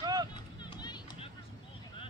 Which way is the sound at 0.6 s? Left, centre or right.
Centre.